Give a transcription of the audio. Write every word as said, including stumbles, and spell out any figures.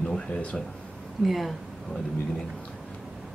No hairs, right? Yeah. At the beginning.